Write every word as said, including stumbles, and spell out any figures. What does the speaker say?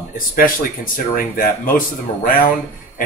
Especially considering that most of them are round.